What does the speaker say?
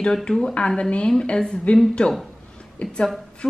02 and the name is Vimto. It's a